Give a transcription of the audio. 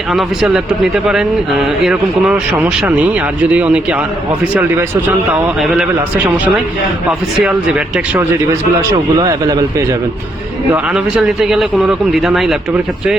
Unofficial laptop নিতে পারেন, এরকম কোনো সমস্যা নেই। আর যদি অনেকে অফিসিয়াল ডিভাইসও চান, তাও অ্যাভেলেবেল আছে, সমস্যা নাই। অফিসিয়াল যে ভ্যাট ট্যাক্স সহ যে ডিভাইসগুলো আসে, ওগুলো অ্যাভেলেবেল পেয়ে যাবেন। তো আনঅফিসিয়াল নিতে গেলে কোনো রকম দ্বিধা নাই ল্যাপটপের ক্ষেত্রে।